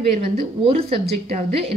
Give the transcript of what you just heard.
பேர் வந்து ஒரு சப்ஜெக்டாவது.